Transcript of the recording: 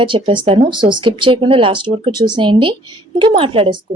చెప్పేస్తాను. So skip చేయకుండా last వరకు చూసేయండి. ఇంకా మాట్లాడేసుకుందాం.